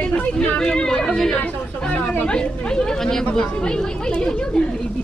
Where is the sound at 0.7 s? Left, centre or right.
Centre.